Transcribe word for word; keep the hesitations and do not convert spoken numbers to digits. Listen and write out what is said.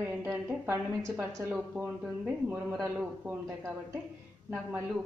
ఏంటంటే పండుమిర్చి పచ్చళ్ళు ఉప్పు ఉంటుంది, మురుమురాలు ఉప్పు ఉంటాయి కాబట్టి నాకు మళ్ళీ.